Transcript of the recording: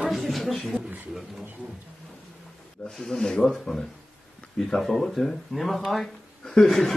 دست بزن نگات کنه. بی تفاوته؟ نمی‌خوای؟